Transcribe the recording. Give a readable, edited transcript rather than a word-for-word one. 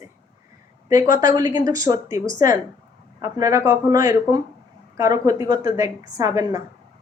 তো এই কথাগুলি কিন্তু সত্যি, বুঝছেন? আপনারা কখনো এরকম কারো ক্ষতি করতে চাবেন না।